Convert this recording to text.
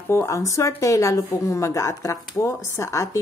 Po ang swerte, lalo pong mag-a-attract po sa ating